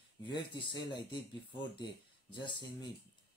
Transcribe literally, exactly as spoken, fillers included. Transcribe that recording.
You have to say like that before they just send me.